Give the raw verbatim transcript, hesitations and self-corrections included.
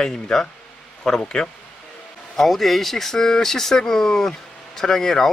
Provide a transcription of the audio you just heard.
입니다. 걸어볼게요. 아우디 에이식스 씨세븐 차량의 라운드.